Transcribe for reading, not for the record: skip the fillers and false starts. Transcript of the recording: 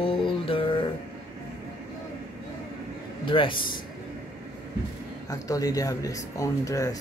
Their dress. Actually, they have this own dress.